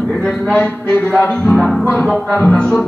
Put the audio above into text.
En el naipe de la vida, cuando cartas son.